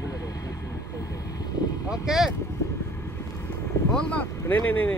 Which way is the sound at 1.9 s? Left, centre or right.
Centre.